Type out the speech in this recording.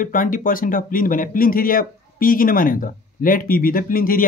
20% of plinth भने plinth area P किन मान्यो त? Let P be the plinth area.